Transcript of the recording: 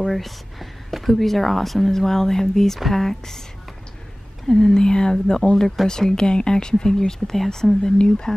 Course. Poopies are awesome as well. They have these packs. And then they have the older Grossery Gang action figures, but they have some of the new packs.